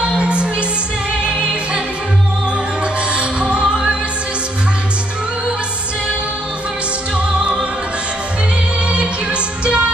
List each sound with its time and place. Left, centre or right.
0.0 s music: right
3.1 s music: right
8.9 s music: right